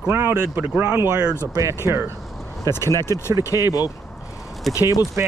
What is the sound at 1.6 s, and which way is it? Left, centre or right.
Speech, right.